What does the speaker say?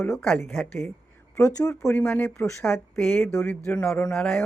হলো কালীঘাটে। প্রচুর পরিমাণে প্রসাদ পেয়ে দরিদ্র নরনারায়ণ।